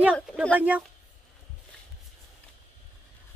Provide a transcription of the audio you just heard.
Nhiêu? Được bao nhiêu?